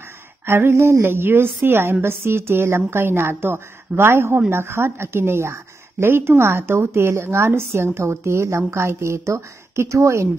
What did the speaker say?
Ireland le USA a embassy te lamkaina to vaihawmna khat a kinei a. Leitunga tote le nganu siangthote lamkaite to kithuah in.